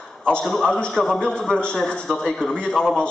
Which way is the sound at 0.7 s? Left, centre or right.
Centre.